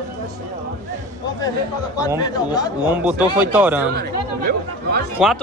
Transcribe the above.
O homem botou foi torando. Quatro.